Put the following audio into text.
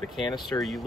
The canister, you